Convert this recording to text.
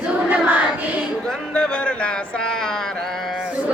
सुगंध भरला सारा.